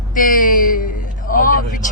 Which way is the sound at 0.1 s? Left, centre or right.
Left.